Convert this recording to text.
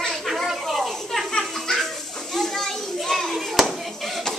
Purple.